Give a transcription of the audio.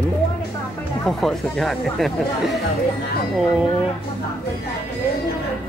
โอ้โหสุดยอด โอ้